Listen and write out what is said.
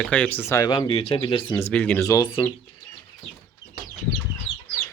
Kayıpsız hayvan büyütebilirsiniz. Bilginiz olsun.